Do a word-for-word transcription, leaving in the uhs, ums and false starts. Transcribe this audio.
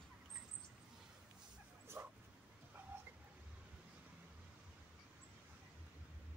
(no speech)